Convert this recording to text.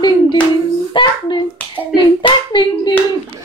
Ding ding tak ding ding tak ding ding.